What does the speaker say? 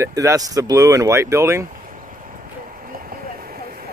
That's the blue and white building?